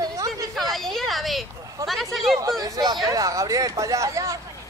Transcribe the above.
Caballería la B. Van a salir todos ellos. Gabriel, para allá.